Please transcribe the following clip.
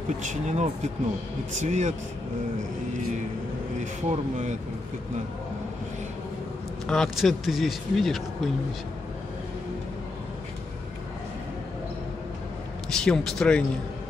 Подчинено пятну. И цвет, и форма этого пятна. А акцент ты здесь видишь какой-нибудь? И схему построения.